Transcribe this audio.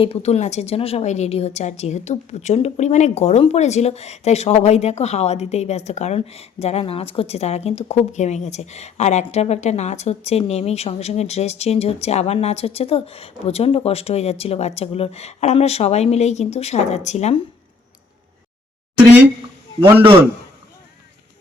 এই পুতুল নাচের জন্য সবাই রেডি হচ্ছে। আর যেহেতু প্রচণ্ড পরিমাণে গরম পড়েছিল, তাই সবাই দেখো হাওয়া দিতেই ব্যস্ত, কারণ যারা নাচ করছে তারা কিন্তু খুব ঘেমে গেছে। আর একটার পর একটা নাচ হচ্ছে, নেমেই সঙ্গে সঙ্গে ড্রেস চেঞ্জ হচ্ছে, আবার নাচ হচ্ছে, তো প্রচণ্ড কষ্ট হয়ে যাচ্ছিলো বাচ্চাগুলোর। আর আমরা সবাই মিলেই কিন্তু সাজাচ্ছিলাম। মণ্ডল।